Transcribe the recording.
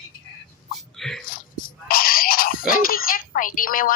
เฮ้ย Pickaxe ใหม่ดีไหมวะ